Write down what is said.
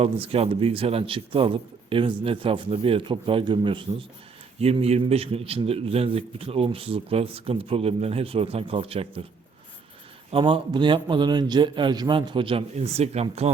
Aldığınız kağıdı bilgisayardan çıktı alıp evinizin etrafında bir yere toprağa gömüyorsunuz. 20-25 gün içinde üzerinizdeki bütün olumsuzluklar, sıkıntı problemlerin hepsi ortadan kalkacaktır. Ama bunu yapmadan önce Ercüment Hocam Instagram kanalı.